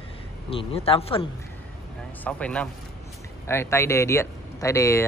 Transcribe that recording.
Nhìn như 8 phân. Đấy, 6,5. Đây, tay đề điện, tay đề.